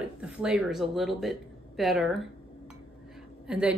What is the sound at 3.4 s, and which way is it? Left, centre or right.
Speech, centre.